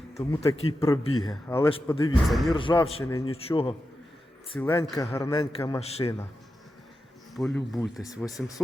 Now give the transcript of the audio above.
Тому такі пробіги. Але ж подивіться, ні ржавчини, нічого. Ціленька, гарненька машина. Полюбуйтесь. 800.